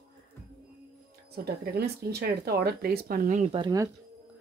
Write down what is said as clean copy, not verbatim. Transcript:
So டக்கு டக்குன்னு screenshot எடுத்து ஆர்டர் ப்ளேஸ் பண்ணுங்கள். இங்கே பாருங்கள்.